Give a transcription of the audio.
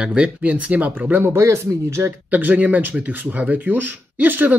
Jak wy, więc nie ma problemu, bo jest mini jack, także nie męczmy tych słuchawek już. Jeszcze